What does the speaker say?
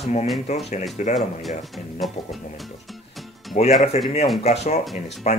Momentos en la historia de la humanidad, en no pocos momentos. Voy a referirme a un caso en España.